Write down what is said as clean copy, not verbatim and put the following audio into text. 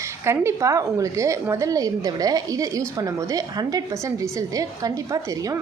கண்டிப்பாக உங்களுக்கு முதல்ல இருந்ததை விட இது யூஸ் பண்ணும்போது 100% ரிசல்ட்டு கண்டிப்பாக தெரியும்.